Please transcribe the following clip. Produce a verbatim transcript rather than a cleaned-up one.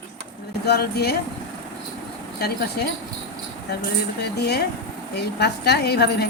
জল দিয়ে চারিপাশে, তারপরে ভেতরে দিয়ে এই পাঁচটা এইভাবে ভেঙে।